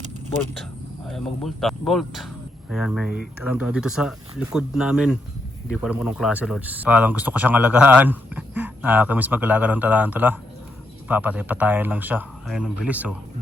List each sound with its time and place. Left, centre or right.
0.5 s speech: centre